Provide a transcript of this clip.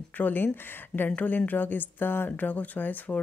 Dantrolene drug is the drug of choice for